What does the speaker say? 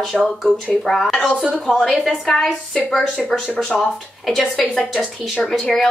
Casual go-to bra. And also the quality of this, guys, super, super, super soft. It just feels like just t-shirt material.